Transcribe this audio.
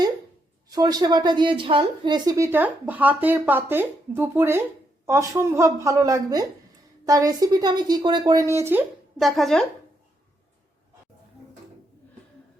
সর্ষে বাটা দিয়ে ঝাল রেসিপিটা ভাতের পাতে দুপুরে অসম্ভব ভালো লাগবে। তার রেসিপিটা আমি কি করে করে নিয়েছি দেখা যাক।